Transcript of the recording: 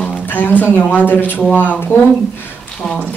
다양성 영화들을 좋아하고.